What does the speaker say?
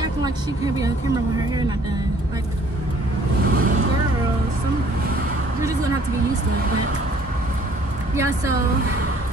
Acting like she can't be on camera when her hair not done. Like, girl, you're just gonna have to be used to it. But yeah, so.